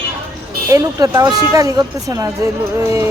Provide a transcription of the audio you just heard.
এই লোকটা তাও স্বীকারই করতেছে না যে।